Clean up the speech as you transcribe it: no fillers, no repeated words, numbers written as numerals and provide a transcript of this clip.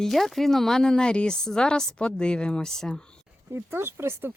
Як він у мене наріс? Зараз подивимося. І тож приступаємо.